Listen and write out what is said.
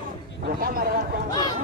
Bersama.